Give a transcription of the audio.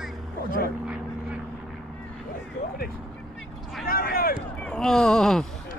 Oh.